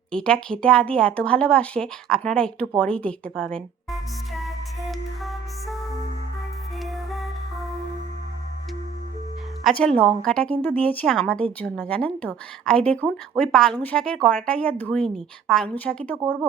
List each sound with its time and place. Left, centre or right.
0.1 s speech: centre
6.8 s music: centre
9.6 s speech: centre
9.9 s a woman's voice: right
10.2 s speech: centre